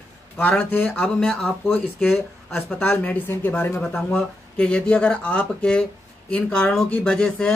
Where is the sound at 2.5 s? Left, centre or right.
Centre.